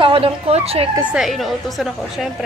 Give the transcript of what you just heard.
Ako ng kotse kasi inuutosan ako, syempre.